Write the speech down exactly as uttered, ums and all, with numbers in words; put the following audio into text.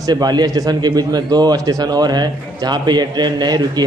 से बालिया स्टेशन के बीच में दो स्टेशन और है जहाँ पे ये ट्रेन नहीं रुकी।